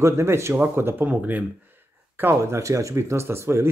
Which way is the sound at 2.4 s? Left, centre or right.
Right.